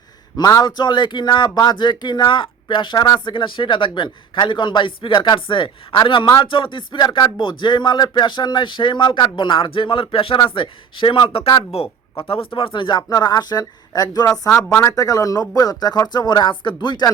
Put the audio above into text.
মাল চলে কিনা, বাজে কিনা, প্রেশার আছে কিনা সেটা দেখবেন। খালি কোন বা স্পিকার কাটছে, আর মাল চলো তো স্পিকার কাটবো, যে মালের প্রেশার নাই সেই মাল কাটবো না, আর যে মালের প্রেশার আছে সেই মাল তো কাটবো। কথা বুঝতে পারছেন? যে আপনারা আসেন, এক জোড়া সাপ বানাইতে গেল 90,000 টাকা খরচা পড়ে, আজকে দুইটা।